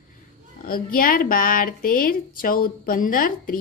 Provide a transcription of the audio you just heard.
11, 12, 13, 14, 15.